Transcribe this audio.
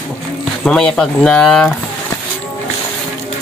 Mamaya pag na.